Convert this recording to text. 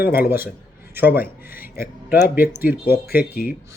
ভালোবাসেন সবাই। একটা ব্যক্তির পক্ষে কি